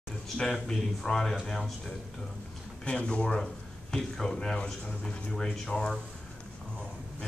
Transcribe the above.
At staff meeting Friday, I announced that Pandora Heathcote now is going to be the new HR.